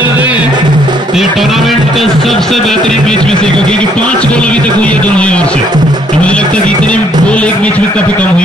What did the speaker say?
ये टूर्नामेंट का सबसे बेहतरीन मैच में से एक, क्योंकि 5 गोल अभी तक हुई है दोनों ही ओर से। तो मुझे लगता है कि इतने गोल एक मैच में काफी कम हुई।